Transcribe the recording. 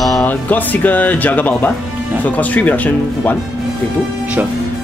Godseeker Jagabalba. Yeah. So cost 3, reduction 1, grade 2. Sure.